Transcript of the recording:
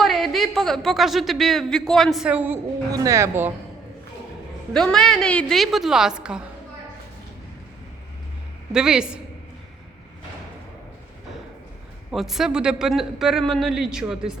Боря, йди, покажу тобі віконце у небо. До мене йди, будь ласка. Дивись. Оце буде перемонолічуватись.